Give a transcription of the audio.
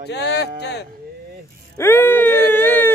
C.